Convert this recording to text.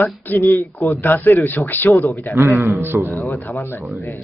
末期にこう出せる初期衝動みたいなね。うん、そうそう。たまんないですね。